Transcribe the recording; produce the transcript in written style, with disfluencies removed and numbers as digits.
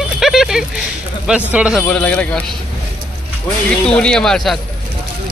बस थोड़ा सा बुरा लग रहा है काश, क्योंकि तू नहीं हमारे साथ।